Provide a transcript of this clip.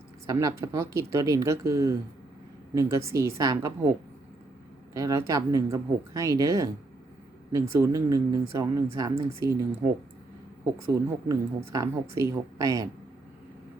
สำหรับเฉพาะกิจตัวเด่นก็คือ1กับ4 3กับ6แต่เราจับ1กับ6ให้เด้อ10 11 12 13 14 16 60 61 63 64 68